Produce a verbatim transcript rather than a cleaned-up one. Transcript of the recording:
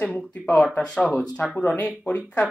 মুক্তি পাওয়াটা সহজ। ঠাকুর অনেক পরীক্ষা।